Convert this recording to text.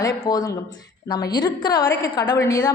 போதுங்க. நம்ம இருக்கிற வரைக்கும் கடவுள் நீ தான்.